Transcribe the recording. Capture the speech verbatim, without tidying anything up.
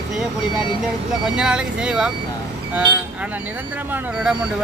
செய்யக்கூடிய மாதிரி இந்த இடத்துல கொஞ்ச நாளைக்கு செய்வோம். ஆனால் நிரந்தரமான ஒரு இடம் ஒன்று.